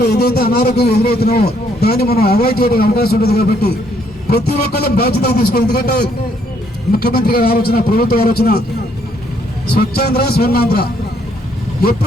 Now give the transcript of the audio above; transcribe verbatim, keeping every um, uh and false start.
ఏదైతే అనారోగ్యం ఎదురవుతున్నామో దాన్ని మనం అవాయిడ్ చేయడానికి అవకాశం ఉంటుంది. కాబట్టి ప్రతి ఒక్కళ్ళు బాధ్యత తీసుకోవాలి. ఎందుకంటే ముఖ్యమంత్రి గారి ఆలోచన, ప్రభుత్వ ఆలోచన స్వచ్ఛాంధ్ర స్వర్ణాంధ్ర. ఎప్పుడు.